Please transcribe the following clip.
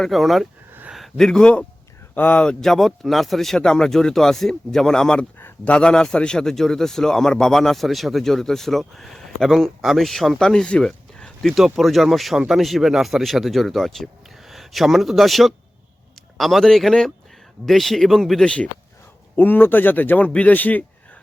ওনার দীর্ঘ যাবৎ নার্সারির সাথে আমরা জড়িত আছি। যেমন আমার দাদা নার্সারির সাথে জড়িত ছিল, আমার বাবা নার্সারির সাথে জড়িত ছিল এবং আমি সন্তান হিসেবে, তৃতীয় প্রজন্ম সন্তান হিসেবে নার্সারির সাথে জড়িত আছি। সম্মানিত দর্শক, আমাদের এখানে দেশি এবং বিদেশি উন্নত জাতের, যেমন বিদেশি